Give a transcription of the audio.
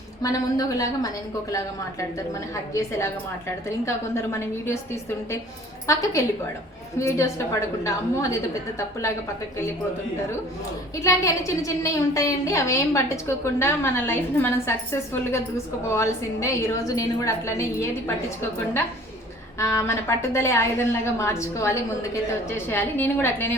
మన ముందు ఒకలాగా, మన వెనుకొకలాగా మాట్లాడతారు, మన హగ్ చేసేలాగా మాట్లాడతారు. ఇంకా కొందరు మన వీడియోస్ తీస్తుంటే పక్కకి వెళ్ళిపోవడం, వీడియోస్లో పడకుండా అమ్మో అదేదో పెద్ద తప్పులాగా పక్కకి వెళ్ళిపోతుంటారు. ఇట్లాంటివన్నీ చిన్న చిన్నవి ఉంటాయండి. అవేం పట్టించుకోకుండా మన లైఫ్ని మనం సక్సెస్ఫుల్గా దూసుకుపోవాల్సిందే. ఈరోజు నేను కూడా అట్లనే ఏది పట్టించుకోకుండా మన పట్టుదలే ఆయుధంలాగా మార్చుకోవాలి, ముందుకైతే వచ్చేసేయాలి. నేను కూడా అట్లనే.